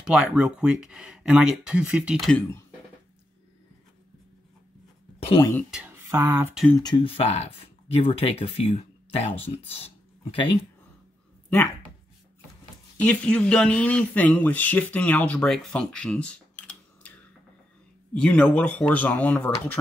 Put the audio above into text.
Multiply it real quick, and I get 252.5225, give or take a few thousandths, okay? Now, if you've done anything with shifting algebraic functions, you know what a horizontal and a vertical